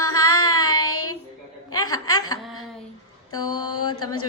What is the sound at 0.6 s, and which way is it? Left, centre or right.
Speech, left.